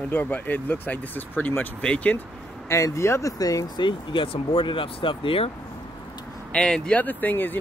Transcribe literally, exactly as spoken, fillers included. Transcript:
Door, but it looks like this is pretty much vacant. And the other thing, see, you got some boarded up stuff there. And the other thing is, you